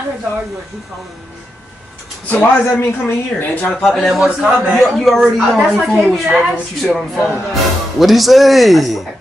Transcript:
I heard the argument. He calling me. So why does that mean coming here? They ain't trying to pop in that Mortal Kombat. You already know I ain't fooling with you after what you said on the phone. What'd he say?